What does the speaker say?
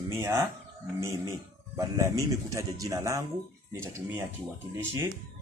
Mimi. Badala ya mimi kutaja jina langu, nitatumia kiwakilishi.